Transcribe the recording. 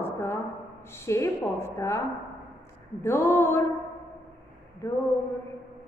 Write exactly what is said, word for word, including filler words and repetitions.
The shape of the door. Door.